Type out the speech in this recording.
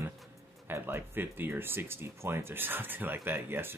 Had like 50 or 60 points or something like that yesterday.